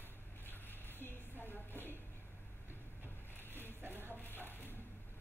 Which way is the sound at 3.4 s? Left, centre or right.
Left.